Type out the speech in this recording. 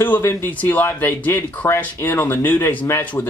2 of MDT Live, they did crash in on the New Day's match with the